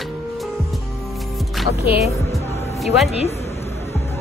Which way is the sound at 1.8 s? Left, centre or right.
Left.